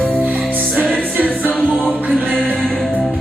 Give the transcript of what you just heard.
Серце замовкне.